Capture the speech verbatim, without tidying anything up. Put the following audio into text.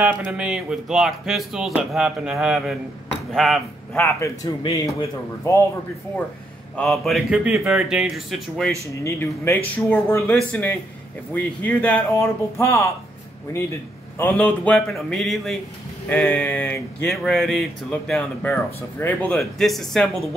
Happened to me with Glock pistols. I've happened to have and have happened to me with a revolver before. Uh, but it could be a very dangerous situation. You need to make sure we're listening. If we hear that audible pop, we need to unload the weapon immediately and get ready to look down the barrel. So if you're able to disassemble the